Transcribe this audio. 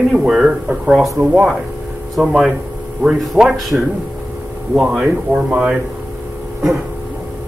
Anywhere across the Y. So my reflection line, or my